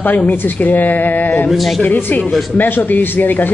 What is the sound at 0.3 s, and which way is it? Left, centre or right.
A woman's voice, left.